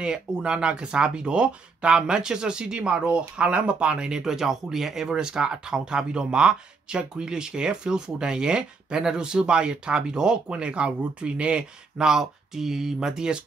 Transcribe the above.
နဲ့ Onana ကစားပြီးတော့ဒါ Manchester City မှာတော့ Haaland မပါနိုင်တဲ့အတွက်ကြောင့် Julian Alvarez ကအထောင်ထားပြီးတော့မှ Jack Grealish ရဲ့ Phil Foden ရဲ့ Bernardo Silva ရဲ့ထားပြီးတော့ကွင်းလယ်က Rodri နဲ့နောက်ဒီ Matheus